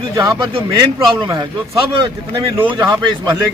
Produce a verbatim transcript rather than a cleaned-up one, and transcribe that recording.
जहाँ पर जो मेन प्रॉब्लम है, जो सब जितने भी लोग जहाँ पे इस मोहल्ले।